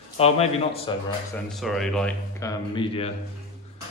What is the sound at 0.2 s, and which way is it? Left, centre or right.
Speech, centre.